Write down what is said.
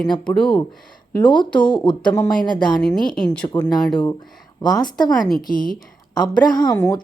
అయినప్పుడు లోతు ఉత్తమమైన దానిని ఎంచుకున్నాడు. వాస్తవానికి అబ్రహాము.